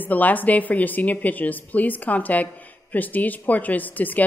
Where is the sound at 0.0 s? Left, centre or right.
Left.